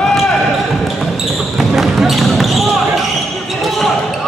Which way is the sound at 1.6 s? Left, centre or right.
Centre.